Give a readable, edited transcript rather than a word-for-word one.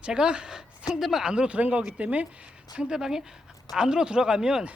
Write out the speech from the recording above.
제가 상대방 안으로 들어간 거기 때문에 상대방이 안으로 들어가면.